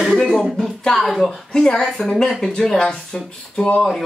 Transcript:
Quello ho buttato. Quindi ragazzi, per me il peggiore era sto Oreo.